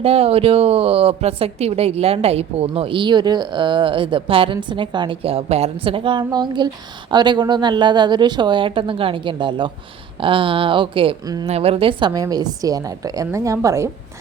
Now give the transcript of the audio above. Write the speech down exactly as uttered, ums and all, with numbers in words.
ഒരു പ്രസക്തി ഇവിടെ ഇല്ലാണ്ടായി പോകുന്നു. ഈ ഒരു ഇത് പാരൻസിനെ കാണിക്കുക, പാരൻസിനെ കാണണമെങ്കിൽ അവരെ കൊണ്ടുവന്നല്ലാതെ അതൊരു ഷോ ആയിട്ടൊന്നും കാണിക്കണ്ടല്ലോ. ഓക്കെ, വെറുതെ സമയം വേസ്റ്റ് ചെയ്യാനായിട്ട് എന്ന് ഞാൻ പറയും.